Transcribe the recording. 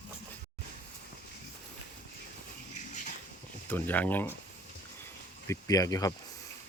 ต้นยางยัง เปียกๆอยู่ครับ